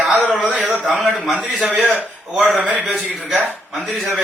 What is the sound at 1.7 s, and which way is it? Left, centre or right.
Speech, right.